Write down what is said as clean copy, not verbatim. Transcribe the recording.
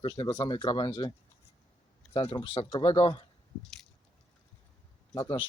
Praktycznie do samej krawędzi centrum przesiadkowego. Na ten